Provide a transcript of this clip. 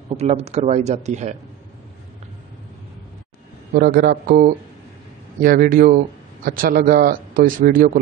उपलब्ध करवाई जाती है। और अगर आपको यह वीडियो अच्छा लगा तो इस वीडियो को।